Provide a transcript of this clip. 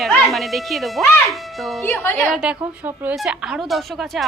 মানে দেখিয়ে দেবো। তো এরা দেখো সব রয়েছে, আরও দর্শক আছে।